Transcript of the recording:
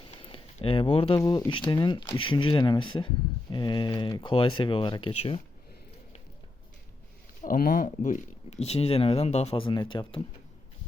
Bu arada bu 3D'nin 3. denemesi. Kolay seviye olarak geçiyor. Ama bu ikinci denemeden daha fazla net yaptım.